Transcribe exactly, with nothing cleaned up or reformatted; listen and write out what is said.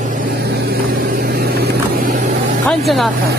Qancha narxi?